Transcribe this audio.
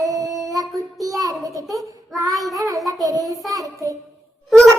நல்லா குட்டியா இருந்துகிட்டு வாய் தான் நல்லா பெருசா இருக்கு. நீங்க.